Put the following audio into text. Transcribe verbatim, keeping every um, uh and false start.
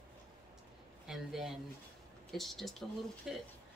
And then it's just a little pit.